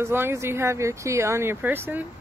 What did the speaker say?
As long as you have your key on your person,